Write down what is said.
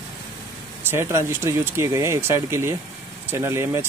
6 transistor use किए गए हैं एक साइड के लिए, चैनल ए में।